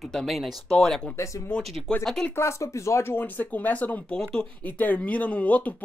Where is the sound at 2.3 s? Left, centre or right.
Left.